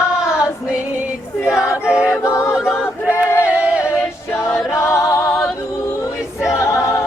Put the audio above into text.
Праздник, святе Водохреща, радуйся.